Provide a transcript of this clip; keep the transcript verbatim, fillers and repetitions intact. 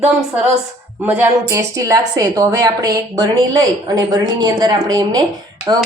એકદમ સરસ મજાનું ટેસ્ટી લાગશે. તો હવે આપણે એક બરણી લઈ અને બરણીની અંદર આપણે એમને.